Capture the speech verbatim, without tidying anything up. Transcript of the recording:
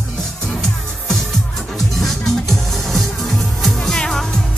ยังไงคะ